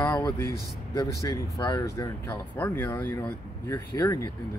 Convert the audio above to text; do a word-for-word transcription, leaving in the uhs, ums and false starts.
Now with these devastating fires there in California, you know, you're hearing it in the